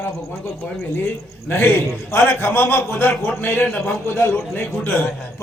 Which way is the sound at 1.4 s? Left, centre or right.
Left.